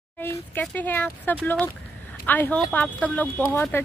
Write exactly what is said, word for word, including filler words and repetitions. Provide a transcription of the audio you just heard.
कैसे हैं आप सब लोग? I hope आप सब लोग बहुत।